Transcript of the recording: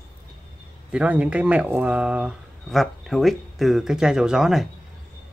Thì đó là những cái mẹo vặt hữu ích từ cái chai dầu gió này.